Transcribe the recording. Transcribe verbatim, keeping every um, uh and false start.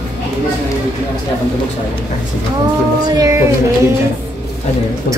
Linis na hindi ko na kasi habang tulog sayang. Ah, sige, thank you, boss. Oh, there it is. Ano yun?